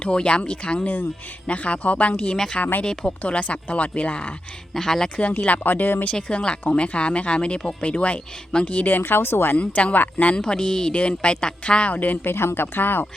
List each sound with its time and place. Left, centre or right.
0.0 s speech: left
2.3 s speech: centre
3.2 s speech: left
4.7 s speech: centre
5.5 s speech: left
6.1 s speech: centre
9.0 s speech: left
9.6 s speech: left
10.3 s speech: centre
11.9 s speech: left
12.3 s speech: left